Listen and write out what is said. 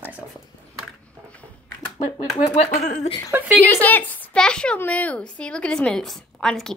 Myself. What figures? He gets special moves. See, look at his moves on his keyboard.